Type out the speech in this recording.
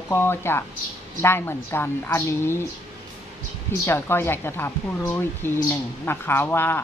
ก็จะ ได้เหมือนกัน อันนี้ พี่จอยก็อยากจะถามผู้รู้อีกทีหนึ่งนะคะว่า